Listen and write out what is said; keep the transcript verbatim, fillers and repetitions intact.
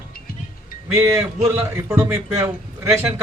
మీ ఊర్లో ఇప్పుడు మీ pay- ration.